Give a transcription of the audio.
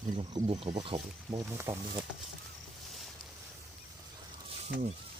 บ่วงเขาบ่เข้า บ่ต่ำเลยครับ